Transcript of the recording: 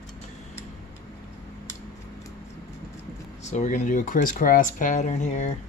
So we're going to do a crisscross pattern here.